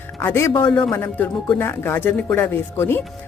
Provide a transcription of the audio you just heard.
అదే బౌల్లో మనం తురుముకున్న గాజర్ని కూడా వేసుకొని